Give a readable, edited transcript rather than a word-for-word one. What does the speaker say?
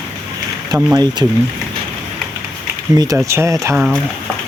ทำไมถึง มีแต่แช่เท้า